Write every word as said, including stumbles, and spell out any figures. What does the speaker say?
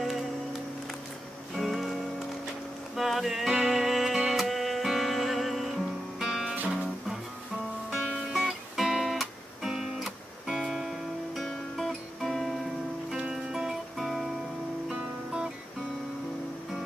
るまで。